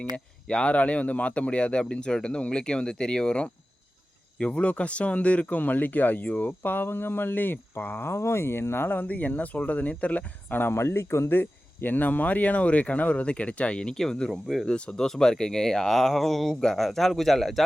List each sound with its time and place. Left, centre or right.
0.4 s speech: left
6.6 s speech: left
8.0 s speech: left
10.6 s speech: left
11.3 s speech: left; by 14.7 s centre
14.7 s speech: centre